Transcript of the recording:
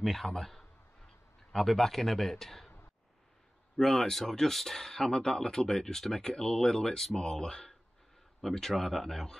Me hammer. I'll be back in a bit. Right, so I've just hammered that little bit just to make it a little bit smaller. Let me try that now.